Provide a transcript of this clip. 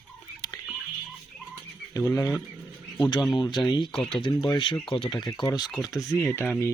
এগুলোর ওজন অনুযায়ী কতদিন বয়সে কত টাকা খরচ করতেছি এটা আমি।